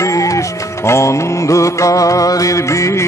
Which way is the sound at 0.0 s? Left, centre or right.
Left.